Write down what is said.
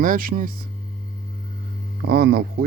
Безкінечність, а на вході.